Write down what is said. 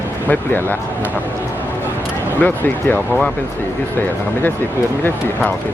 ไม่เปลี่ยนแล้วนะครับ เลือกสีเขียวเพราะว่าเป็นสีพิเศษนะครับ ไม่ใช่สีพื้นไม่ใช่สีขาวสี